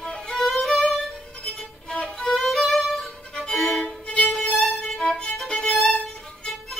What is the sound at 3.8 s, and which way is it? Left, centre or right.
Violin, left.